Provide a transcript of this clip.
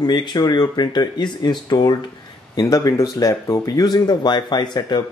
Make sure your printer is installed in the Windows laptop using the Wi-Fi setup.